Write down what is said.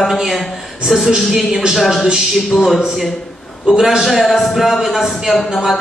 Мне с осуждением жаждущей плоти, угрожая расправой на смертном.